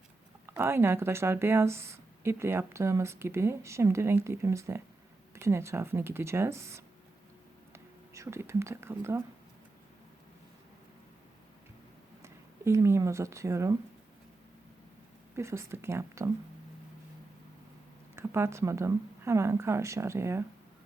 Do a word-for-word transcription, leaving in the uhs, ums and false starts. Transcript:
Aynı arkadaşlar, beyaz iple yaptığımız gibi şimdi renkli ipimizle bütün etrafını gideceğiz. Şurada ipim takıldı. İlmeğimi uzatıyorum. Bir fıstık yaptım. Kapatmadım. Hemen karşı araya.